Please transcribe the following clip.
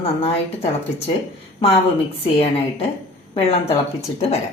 നന്നായിട്ട് തിളപ്പിച്ച് മാവ് മിക്സ് ചെയ്യാനായിട്ട് വെള്ളം തിളപ്പിച്ചിട്ട് വരാം.